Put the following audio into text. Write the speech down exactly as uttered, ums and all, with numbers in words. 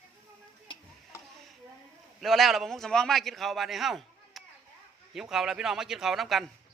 เร็วแล้วเราบ่มุกสมองมากินข้าวบาดนี้เฮา หิวข้าวแล้วพี่น้องมากินข้าวน้ำกัน